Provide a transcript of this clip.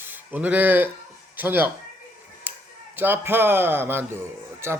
오늘의 저녁 짜파 만두.